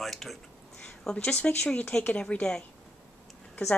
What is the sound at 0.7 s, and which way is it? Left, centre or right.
A woman's voice, centre.